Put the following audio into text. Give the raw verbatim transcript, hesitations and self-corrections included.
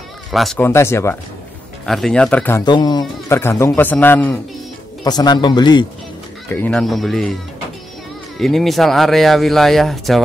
Kelas kontes ya, Pak. Artinya tergantung tergantung pesanan pesanan pembeli, keinginan pembeli. Ini misal area wilayah Jawa.